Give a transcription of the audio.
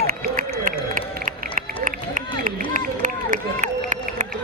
HBU Houston Baptist at 423.